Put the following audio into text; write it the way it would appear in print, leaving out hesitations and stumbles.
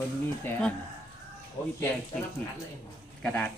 มีแต่ กระดาษ